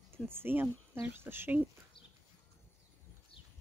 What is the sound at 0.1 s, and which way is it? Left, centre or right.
Speech, right.